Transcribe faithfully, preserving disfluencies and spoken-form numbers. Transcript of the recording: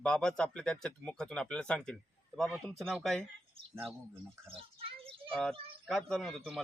बाबाच आपल्या त्यांच्या मुखातून आपल्याला सांगतील. तर बाबा, तुमचं नाव काय आहे? नागू भीमा खरात. अं, काय प्रॉब्लेम होतो तुम्हाला?